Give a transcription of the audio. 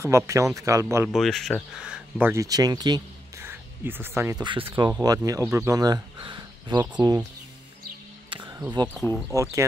Chyba piątka albo jeszcze bardziej cienki. I zostanie to wszystko ładnie obrobione wokół okien.